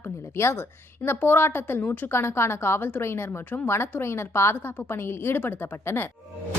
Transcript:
நிலவியது. இந்த போராட்டத்தில் நூற்றுக்கணக்கான காவல்துறையினர் மற்றும் வனத்துறையினர் பாதுகாப்பு பணியில் ஈடுபடுத்தப்பட்டனர்.